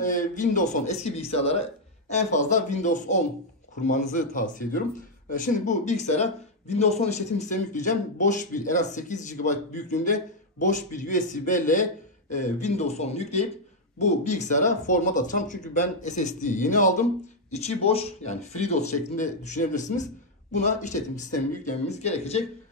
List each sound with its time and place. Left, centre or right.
0.0 s speech: left